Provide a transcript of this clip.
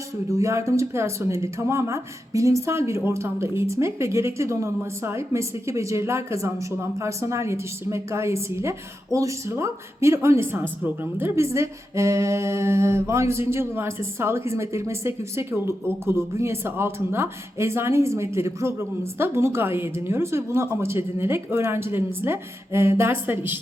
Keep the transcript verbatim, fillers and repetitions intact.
Duyduğu yardımcı personeli tamamen bilimsel bir ortamda eğitmek ve gerekli donanıma sahip mesleki beceriler kazanmış olan personel yetiştirmek gayesiyle oluşturulan bir ön lisans programıdır. Biz de e, Van yüzüncü Yıl Üniversitesi Sağlık Hizmetleri Meslek Yüksekokulu bünyesi altında eczane hizmetleri programımızda bunu gaye ediniyoruz ve bunu amaç edinerek öğrencilerimizle e, dersler işliyoruz.